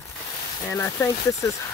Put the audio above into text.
And I think this is